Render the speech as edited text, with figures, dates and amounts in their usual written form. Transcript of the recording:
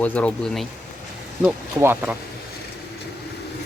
Зроблений. Ну, кватро.